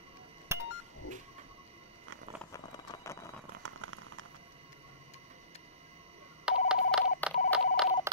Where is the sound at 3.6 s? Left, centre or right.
Right.